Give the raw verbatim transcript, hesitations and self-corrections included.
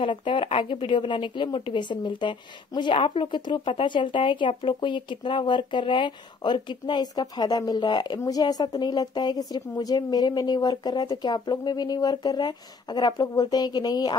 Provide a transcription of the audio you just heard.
लगता है और आगे वीडियो बनाने के लिए मोटिवेशन मिलता है। मुझे आप लोग के थ्रू पता चलता है कि आप लोग को ये कितना वर्क कर रहा है और कितना इसका फायदा मिल रहा है। मुझे ऐसा तो नहीं लगता है कि सिर्फ मुझे मेरे में नहीं वर्क कर रहा है तो क्या आप लोग में भी नहीं वर्क कर रहा है। अगर आप लोग बोलते हैं कि नहीं।